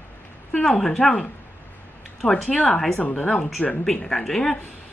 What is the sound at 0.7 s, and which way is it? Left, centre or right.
Speech, centre.